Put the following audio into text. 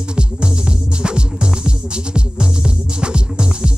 (no speech)